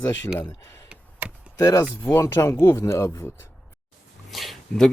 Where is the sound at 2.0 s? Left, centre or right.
Left.